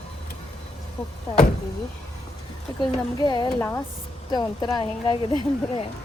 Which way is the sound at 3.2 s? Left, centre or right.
Centre.